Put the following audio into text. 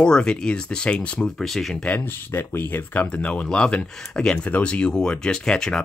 Core of it is the same smooth precision pens that we have come to know and love. And again, for those of you who are just catching up,